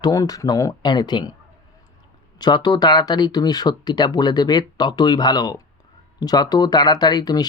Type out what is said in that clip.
Don't know anything. যত তাড়াতাড়ি তুমি সত্যিটা বলে দেবে ততই ভালো। যত তাড়াতাড়ি তুমি